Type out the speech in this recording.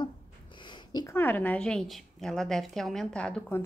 E claro, né, gente, ela deve ter aumentado quando